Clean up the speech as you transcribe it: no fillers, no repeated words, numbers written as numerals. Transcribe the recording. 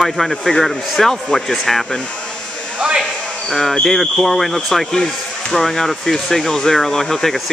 Probably trying to figure out himself what just happened. David Corwine looks like he's throwing out a few signals there, although he'll take a